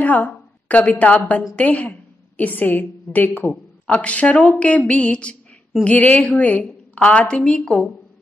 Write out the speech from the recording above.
कविता बनते हैं, इसे देखो। अक्षरों के बीच गिरे हुए आदमी को।